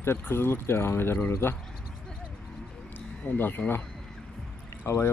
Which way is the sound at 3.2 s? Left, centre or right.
Left.